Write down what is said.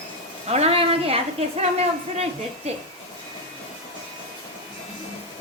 ಅವಳ ಹಾಗೆ ಅದಕ್ಕೆ ಹೆಸರಮ್ಮೆ ಹೆಸರಾಯ್ತು ಅಷ್ಟೇ.